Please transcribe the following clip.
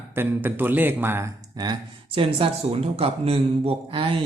เป็นตัวเลขมานะเช่น z 0เท่ากับ1บวก i